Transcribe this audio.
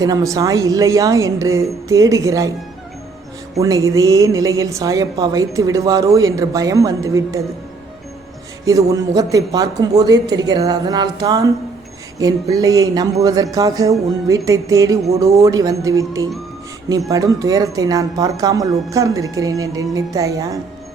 நம்ம சாய் இல்லையா என்று தேடுகிறாய். உன்னை இதே நிலையில் சாயப்பா வைத்து விடுவாரோ என்று பயம் வந்துவிட்டது. இது உன் முகத்தை பார்க்கும்போதே தெரிகிறது. அதனால்தான் என் பிள்ளையை நம்புவதற்காக உன் வீட்டை தேடி ஓடோடி வந்துவிட்டேன். நீ படும் துயரத்தை நான் பார்க்காமல் உட்கார்ந்திருக்கிறேன் என்று நினைத்தாயா?